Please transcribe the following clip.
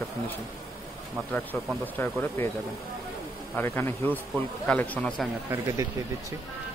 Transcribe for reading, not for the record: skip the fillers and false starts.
Finishing, মাত্র 150 টাকা করে পেয়ে যাবেন। আর এখানে হিউজ ফুল কালেকশন আছে, আমি আপনাদেরকে দেখিয়ে দিচ্ছি।